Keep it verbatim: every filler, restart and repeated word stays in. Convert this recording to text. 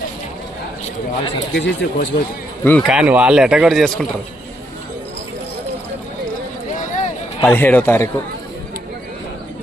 ఉమ్, కానీ వాళ్ళు ఎట కూడా చేసుకుంటారు. పదిహేడో తారీఖు.